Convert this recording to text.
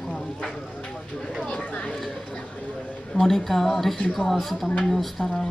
Monika Rychlíková se tam o něho starala.